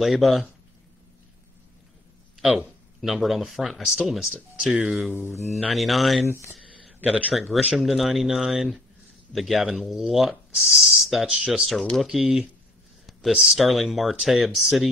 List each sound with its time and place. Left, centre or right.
0.0 s speech: centre
2.4 s speech: centre
6.2 s speech: left
7.1 s a man's voice: right
7.3 s speech: centre
11.2 s speech: centre